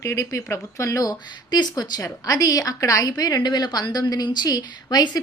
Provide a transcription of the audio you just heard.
TDP ప్రభుత్వంలో తీసుకొచ్చారు. అది అక్కడ ఆగిపోయి 2019 నుంచి వైసీపీ.